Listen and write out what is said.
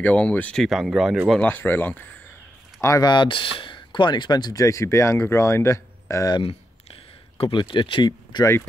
Go on with a cheap angle grinder, it won't last very long. I've had quite an expensive JCB angle grinder, a couple of a cheap Draper.